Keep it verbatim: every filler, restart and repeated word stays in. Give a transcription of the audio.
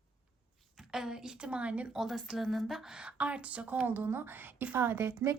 e, ihtimalinin, olasılığının da artacak olduğunu ifade etmek.